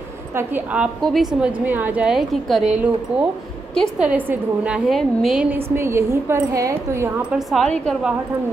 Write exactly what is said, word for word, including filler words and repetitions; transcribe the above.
ताकि आपको भी समझ में आ जाए कि करेलों को किस तरह से धोना है। मेन इसमें यहीं पर है, तो यहाँ पर सारी करवाहट हम।